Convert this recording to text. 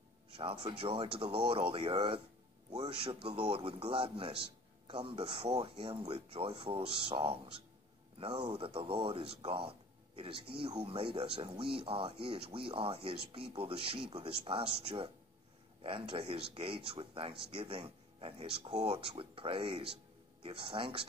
Shout for joy to the Lord, all the earth. Worship the Lord with gladness. Come before him with joyful songs. Know that the Lord is God. It is he who made us, and we are his. We are his people, the sheep of his pasture. Enter his gates with thanksgiving, and his courts with praise. Give thanks.